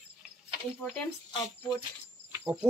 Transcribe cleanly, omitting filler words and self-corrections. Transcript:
Importance of food.